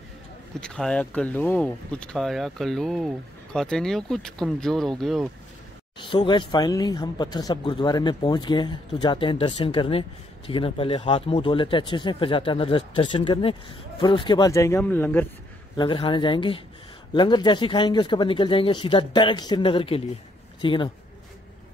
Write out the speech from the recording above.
कुछ खाया कर लो, कुछ खाया कर लो, खाते नहीं हो कुछ, कमजोर हो गए हो। So guys finally हम पत्थर साहब गुरुद्वारे में पहुंच गए हैं, तो जाते हैं दर्शन करने, ठीक है ना। पहले हाथ मुंह धो लेते हैं अच्छे से, फिर जाते हैं अंदर दर्शन करने, फिर उसके बाद जाएंगे हम लंगर खाने जाएंगे। लंगर जैसे ही खाएंगे उसके बाद निकल जाएंगे सीधा डायरेक्ट श्रीनगर के लिए, ठीक है ना।